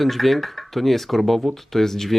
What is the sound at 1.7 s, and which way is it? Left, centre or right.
Speech, centre.